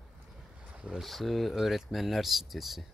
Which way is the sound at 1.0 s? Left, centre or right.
Centre.